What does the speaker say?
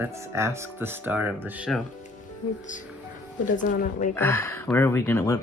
Let's ask the star of the show. Who doesn't want to wake up? Where are we gonna, what?